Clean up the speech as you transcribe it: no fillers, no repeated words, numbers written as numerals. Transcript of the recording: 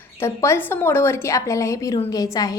तर पल्स मोडवरती आपल्याला हे फिरवून घ्यायचं आहे.